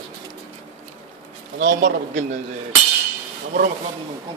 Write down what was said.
أنا أول مرة بتجيلنا زي هيك، أنا مرة ما طلبنا منكم.